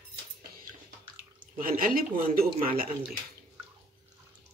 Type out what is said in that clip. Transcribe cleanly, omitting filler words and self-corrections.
وهنقلب وهندوقه بمعلقه نضيفه.